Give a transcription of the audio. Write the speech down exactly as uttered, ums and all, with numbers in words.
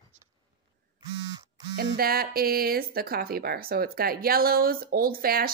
And that is the coffee bar. So it's got yellows, old fashioned.